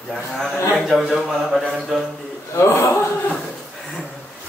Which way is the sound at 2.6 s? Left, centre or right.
Left.